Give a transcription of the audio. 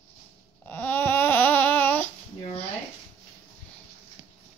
You alright?